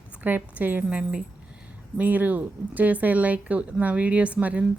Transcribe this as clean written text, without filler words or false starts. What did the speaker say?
Subscribe చేయండి. మీరు చేసే లైక్ నా వీడియోస్ మరింత.